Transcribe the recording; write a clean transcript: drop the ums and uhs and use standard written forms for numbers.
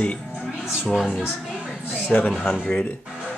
This one is 700.